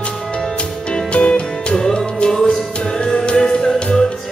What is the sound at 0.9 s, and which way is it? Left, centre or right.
Music, left.